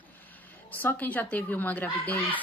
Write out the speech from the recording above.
Só quem já teve uma gravidez.